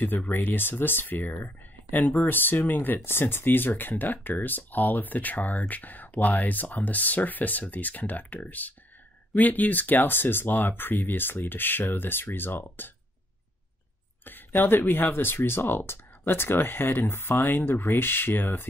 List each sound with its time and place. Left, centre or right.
0.0 s speech: left
3.0 s speech: left
14.2 s speech: left